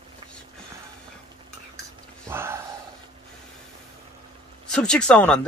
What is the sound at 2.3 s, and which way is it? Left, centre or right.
Gasp, centre.